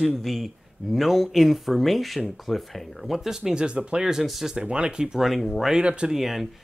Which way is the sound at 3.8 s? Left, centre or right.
Right.